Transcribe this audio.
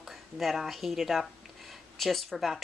That I heated up just for about